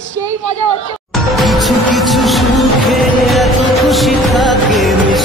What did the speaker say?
সেই মজা হচ্ছে। কিছু কিছু সুখে এত খুশি থাকে।